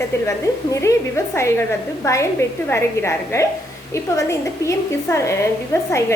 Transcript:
திட்டத்தில் வந்து நிறைய விவசாயிகள் வந்து பயன்பெற்று வருகிறார்கள். இப்போ வந்து இந்த PM Kisan விவசாயிகள்.